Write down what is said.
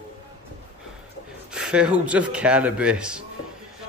Fields of cannabis.